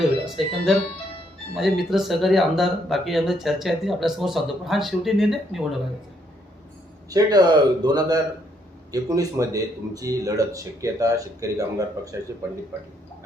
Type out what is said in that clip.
होईल असं एकंदर माझे मित्र, सहकारी, आमदार, बाकी यांना चर्चा आहे ती आपल्यासमोर सांगतो. पण हा शेवटी निर्णय निवडणूक आयोगाचा. शेठ, 2019मध्ये तुमची लढत शक्यता शेतकरी कामगार पक्षाचे पंडित पाटील.